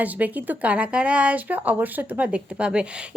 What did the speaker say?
আসবে, কিন্তু কারা কারা আসবে অবশ্যই তোমরা দেখতে পাবে।